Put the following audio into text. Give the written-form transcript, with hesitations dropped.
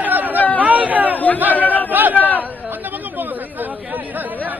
சொல்லியிருக்கிறது.